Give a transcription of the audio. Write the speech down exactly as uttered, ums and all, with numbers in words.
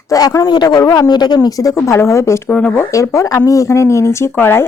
তো এখন আমি যেটা করব, আমি এটাকে মিক্সিতে খুব ভালোভাবে পেস্ট করে নেবো। এরপর আমি এখানে নিয়ে নিচ্ছি কড়াই।